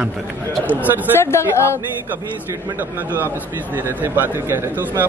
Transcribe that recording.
रखना चाहिए। सर, आपने एक अभी स्टेटमेंट अपना जो आप स्पीच दे रहे थे, बातें कह रहे थे, उसमें।